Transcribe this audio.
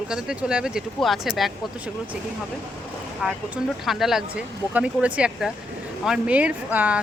কলকাতাতে চলে যাবে, যেটুকু আছে ব্যাগপত্র সেগুলো চেকিং হবে। আর প্রচণ্ড ঠান্ডা লাগছে, বোকামি করেছি একটা। আমার মেয়ের।